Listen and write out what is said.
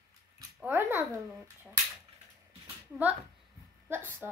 Or another launcher. But let's start.